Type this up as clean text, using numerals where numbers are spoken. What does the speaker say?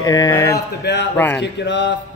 And right off the bat, Ryan. Let's kick it off.